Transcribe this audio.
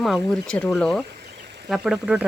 మా ఊరి చెరువులో అప్పుడప్పుడు.